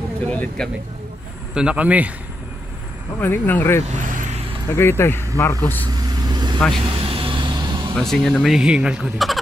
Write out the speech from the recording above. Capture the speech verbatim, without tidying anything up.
Picture ulit kami. Ito na kami. Pamanik ng Red. Tagaytay, Marcos. Ay, pansin niyo naman yung hingal ko, di ba?